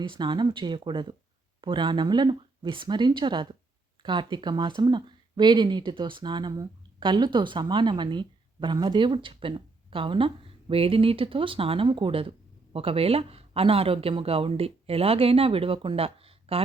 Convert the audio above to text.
స్నానం చేయకూడదు. పురాణములను విస్మరించరాదు. కార్తీక మాసమున వేడి నీటితో స్నానము కళ్ళుతో సమానమని బ్రహ్మదేవుడు చెప్పెను. కావున వేడి నీటితో స్నానము కూడదు. ఒకవేళ అనారోగ్యముగా ఉండి ఎలాగైనా విడవకుండా.